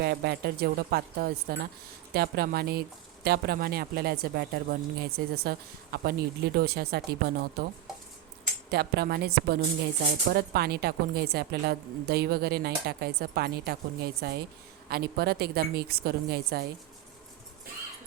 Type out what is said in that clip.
Batter जेवढं पातळ असतं ना त्याप्रमाणे आपल्याला याचं बॅटर बनवून घ्यायचं आहे. जसं आपण इडली डोशासाठी बनवतो त्याप्रमाणेच बनवून घ्यायचं आहे. परत पाणी टाकून घ्यायचं आहे आपल्याला, दही वगैरे नाही टाकायचं, पाणी टाकून घ्यायचं आहे आणि परत एकदा मिक्स करून घ्यायचं आहे.